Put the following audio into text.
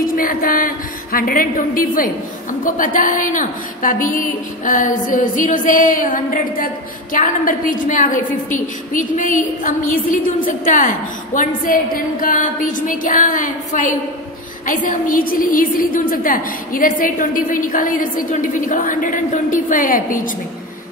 बीच में आता है? 125। हमको पता है ना, अभी 0 से 100 तक क्या नंबर बीच में आ गई? 50। बीच में हम इजीली ढूंढ सकता है। 1 से 10 का बीच में क्या है? 5। ऐसे हम इजीली ढूंढ सकता है। इधर से 25 निकालो, इधर से 25 निकालो, 125 है बीच में।